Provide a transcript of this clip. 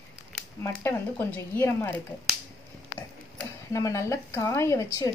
மட்டை வந்து கொஞ்சம் ஈரமாக இருக்குது. நம்ம நல்லா காய வச்சு.